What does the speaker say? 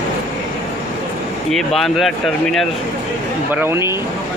ये बांद्रा टर्मिनल बरौनी।